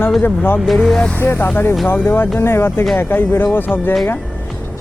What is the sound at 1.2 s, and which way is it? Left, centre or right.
Speech, left.